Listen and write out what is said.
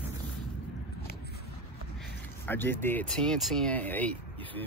I just did 10, 10, and 8. You feel